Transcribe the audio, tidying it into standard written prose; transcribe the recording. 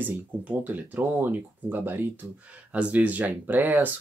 Com ponto eletrônico, com gabarito às vezes já impresso.